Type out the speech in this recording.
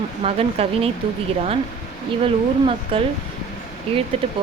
மகன் கவினை தூக்குகிறான். இவள் ஊர் மக்கள் இழுத்துட்டு.